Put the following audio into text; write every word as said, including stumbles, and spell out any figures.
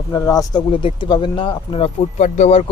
আপনারা রাস্তাগুলো দেখতে পাবেন না, আপনারা ফুটপাত ব্যবহার।